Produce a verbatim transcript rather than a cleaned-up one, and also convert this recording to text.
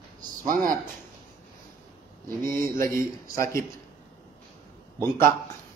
Semangat. Ini lagi sakit, bengkak.